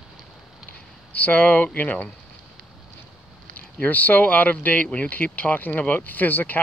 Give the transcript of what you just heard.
So, you know, you're so out of date when you keep talking about physicality.